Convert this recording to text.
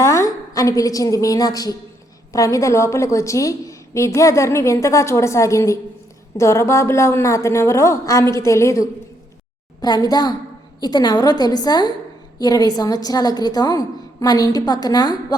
అని పిలిచింది మీనాక్షి. ప్రమిద లోపలికొచ్చి విద్యాధర్ని వింతగా చూడసాగింది. దొరబాబులా ఉన్న అతనెవరో ఆమెకి తెలియదు. ప్రమిద, ఇతనెవరో తెలుసా? 20 సంవత్సరాల క్రితం మన ఇంటి పక్కన.